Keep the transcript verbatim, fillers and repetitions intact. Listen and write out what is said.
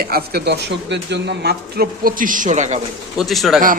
আজকে দর্শকদের জন্য মাত্র পঁচিশশো টাকা ভাই। পঁচিশশো টাকা। হ্যাঁ।